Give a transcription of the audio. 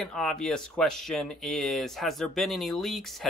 An obvious question is, has there been any leaks?